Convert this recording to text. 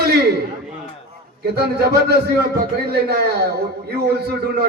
કે તને જબરદસ્તી પકડી લઈને આયા. You also do not.